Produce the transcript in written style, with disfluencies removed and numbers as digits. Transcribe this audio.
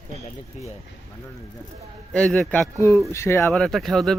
এই যে কাকু, সে আবার একটা খেয়াও দেবে।